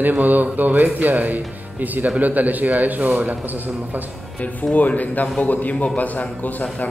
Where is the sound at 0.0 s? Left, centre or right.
Right.